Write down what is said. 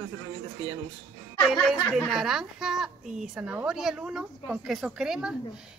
Las herramientas que ya no uso. Pasteles de naranja y zanahoria el uno, con queso crema.